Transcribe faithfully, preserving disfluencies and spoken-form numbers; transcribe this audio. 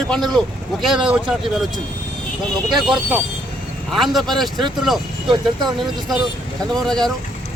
పండుగలు ఒకే వేళ వచ్చినట్టు వేళ వచ్చింది. మేము ఒకటే కోరుతున్నాం, ఆంధ్రప్రదేశ్ చరిత్రలో ఇదో చరిత్ర నిర్మిస్తున్నారు చంద్రబాబు నాయుడు గారు.